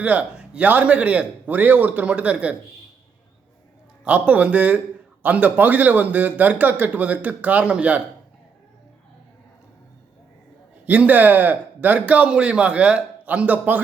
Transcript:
யாருமே கிடையாது. ஒரே ஒருத்தர் மட்டும்தான் இருக்கார். அப்போ வந்து அந்த பகுதியில் வந்து தர்கா கட்டுவதற்கு காரணம் யார்? இந்த தர்கா மூலியமாக அந்த பகுதி.